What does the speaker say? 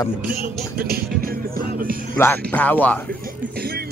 Black power.